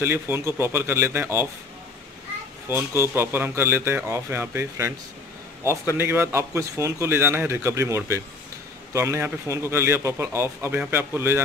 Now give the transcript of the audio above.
चलिए फ़ोन को प्रॉपर कर लेते हैं ऑफ। फ़ोन को प्रॉपर हम कर लेते हैं ऑफ यहाँ पे फ्रेंड्स। ऑफ करने के बाद आपको इस फ़ोन को ले जाना है रिकवरी मोड पे। तो हमने यहाँ पे फ़ोन को कर लिया प्रॉपर ऑफ। अब यहाँ पे आपको ले जाना।